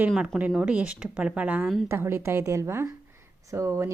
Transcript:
Clean ಮಾಡ್ಕೊಂಡು ನೋಡಿ ಎಷ್ಟು ಪಳಪಳ ಅಂತ ಹೊಳಿತಾ ಇದೆ ಅಲ್ವಾ. ಸೊ.